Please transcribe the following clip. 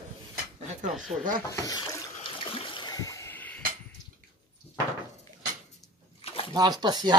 Já cansou já? Vamos passear.